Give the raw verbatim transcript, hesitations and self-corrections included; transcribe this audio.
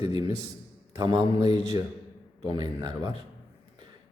Dediğimiz tamamlayıcı domainler var.